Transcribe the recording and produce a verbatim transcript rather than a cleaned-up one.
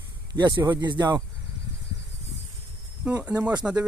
Я сьогодні зняв. Ну, не можна дивитися.